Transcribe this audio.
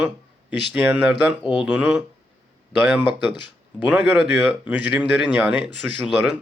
işleyenlerden olduğunu dayanmaktadır. Buna göre diyor mücrimlerin yani suçluların.